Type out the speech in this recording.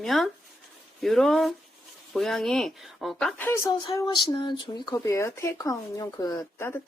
이런 모양의 카페에서 사용하시는 종이컵이에요. 테이크아웃용 그 따뜻한.